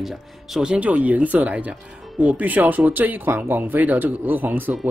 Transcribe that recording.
一下。首先就颜色来讲，我必须要说这一款网飞的这个鹅黄色，我。